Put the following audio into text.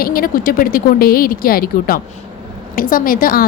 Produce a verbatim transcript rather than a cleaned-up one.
ഇങ്ങനെ കുറ്റപ്പെടുത്തിക്കൊണ്ടേ ഇരിക്കുകയായിരിക്കും കേട്ടോ. ഈ സമയത്ത്.